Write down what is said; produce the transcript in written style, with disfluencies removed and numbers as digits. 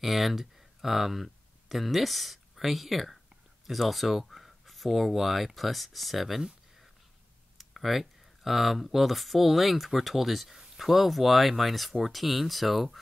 And then this right here is also 4y plus 7, right? Well, the full length we're told is 12y minus 14, so